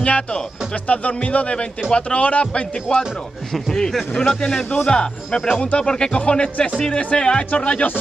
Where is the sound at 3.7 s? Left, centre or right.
Centre.